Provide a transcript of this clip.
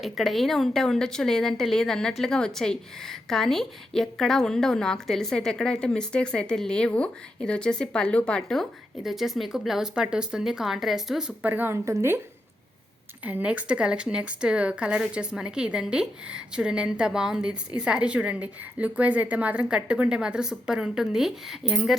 ఎక్కడైనా ఉంటే ఉండొచ్చు, లేదంటే లేదన్నట్లుగా వచ్చాయి. కానీ ఎక్కడా ఉండవు నాకు తెలిసి అయితే, ఎక్కడైతే మిస్టేక్స్ అయితే లేవు. ఇది వచ్చేసి పళ్ళు పాటు, ఇది వచ్చేసి మీకు బ్లౌజ్ పార్ట్ వస్తుంది. కాంట్రాస్ట్ సూపర్గా ఉంటుంది. And next collection, next colour వచ్చేసి మనకి ఇదండి. చూడండి ఎంత బాగుంది ఈ శారీ. చూడండి, లుక్ వైజ్ అయితే మాత్రం కట్టుకుంటే మాత్రం సూపర్ ఉంటుంది. యంగర్.